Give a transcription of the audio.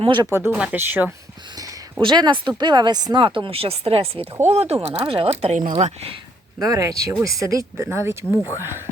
Може подумати, що вже наступила весна, тому що стрес від холоду вона вже отримала. До речі, ось сидить навіть муха.